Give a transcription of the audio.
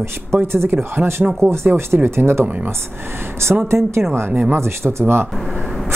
引っ張り続ける話の構成をしている点だと思います。その点っていうのがね、まず一つは、